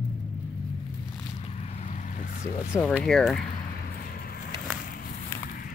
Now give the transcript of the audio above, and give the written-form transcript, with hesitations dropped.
Let's see what's over here.